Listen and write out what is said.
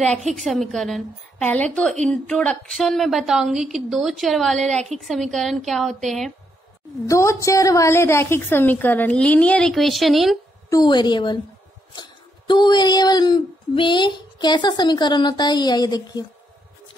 रैखिक समीकरण। पहले तो इंट्रोडक्शन में बताऊंगी कि दो चर वाले रैखिक समीकरण क्या होते हैं। दो चर वाले रैखिक समीकरण, linear equation in two variable. Two variable में कैसा समीकरण होता है ये आइए देखिए।